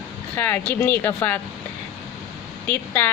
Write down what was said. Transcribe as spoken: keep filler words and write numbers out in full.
ค่ะ คลิปนี้ก็ฝาก ติดตาม